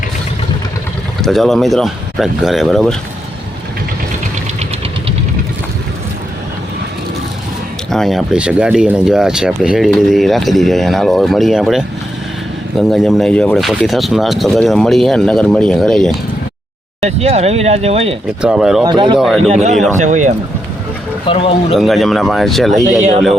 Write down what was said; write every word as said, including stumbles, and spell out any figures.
તો ચાલો મિત્રો, આપણે ઘરે, બરાબર. હા, અહીંયા આપણી છે ગાડી અને જો આ છે આપણે હેડી લીધી, રાખી દીધી અહીંયા. હાલો, હવે મળીએ આપણે ગંગા જમના. જો આપણે ખોટી થશું, નાસ્તો કરીને મળીએ, નગર મળીએ ઘરે જઈને. રવિ રાજે હોય. મિત્રો, આપણે રોપ લીધો હોય ડુંગળીનો. ગંગા જમના પાસે છે, લઈ જાજો લેવો.